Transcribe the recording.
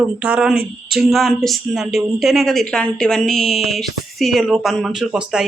ఉంటారా నిజంగా అనిపిస్తుందండి. ఉంటేనే కదా ఇట్లాంటివన్నీ సీరియల్ రూపాన్ని మనుషులకు వస్తాయి.